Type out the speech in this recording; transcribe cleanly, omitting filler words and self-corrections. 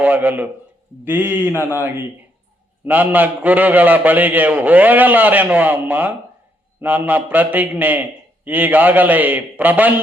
ಯಾವಾಗಲೂ ದೀನನಾಗಿ ನನ್ನ ಗುರುಗಳ ಬಳಿಗೆ ಹೋಗಲಾರೆನು ಅಮ್ಮ. ನನ್ನ ಪ್ರತಿಜ್ಞೆ ಈಗಾಗಲೇ ಪ್ರಪಂಚ.